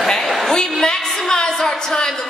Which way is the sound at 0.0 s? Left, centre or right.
Centre.